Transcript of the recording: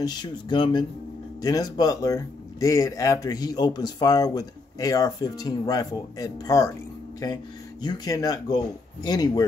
Shoots gunman Dennis Butler dead after he opens fire with AR-15 rifle at party. Okay, you cannot go anywhere.